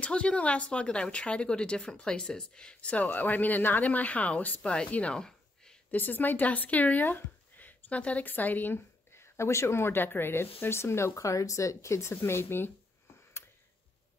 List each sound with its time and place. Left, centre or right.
0.0 s a woman's voice: left
3.1 s a woman's voice: left
5.1 s a sound: centre
5.9 s speech: left
8.7 s speech: left